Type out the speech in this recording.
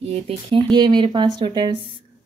ये देखें, ये मेरे पास टोटल।